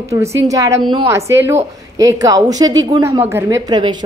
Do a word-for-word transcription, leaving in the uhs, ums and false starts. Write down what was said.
तुलसी झाडमनु असेलु एक औषधि गुण हम घर में प्रवेश।